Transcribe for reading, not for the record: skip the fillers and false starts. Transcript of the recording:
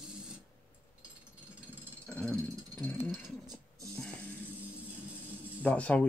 That's how